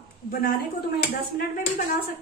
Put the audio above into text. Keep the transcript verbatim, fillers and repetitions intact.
बनाने को तो मैं दस मिनट में भी बना सकती।